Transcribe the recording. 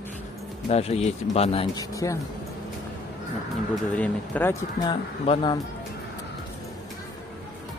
Даже есть бананчики. Не буду время тратить на банан.